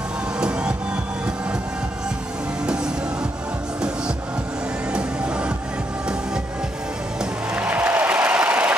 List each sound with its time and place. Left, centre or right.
0.4 s music: centre
4.9 s music: centre
7.5 s music: centre